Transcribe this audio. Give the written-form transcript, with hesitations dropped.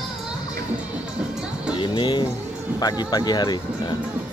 Ini pagi-pagi hari. Nah.